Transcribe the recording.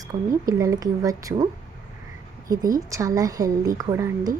కొని పిల్లలకి ఇవ్వచ్చు. ఇది చాలా హెల్దీ కూడా అండి.